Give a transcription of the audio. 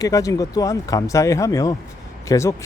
가진 것 또한 감사해하며 계속.